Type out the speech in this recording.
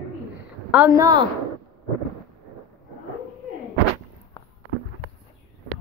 Oh no.